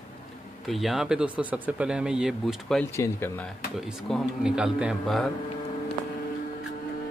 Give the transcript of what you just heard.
तो यहाँ पे दोस्तों सबसे पहले हमें ये boost coil change करना है, तो इसको हम निकालते हैं बाहर।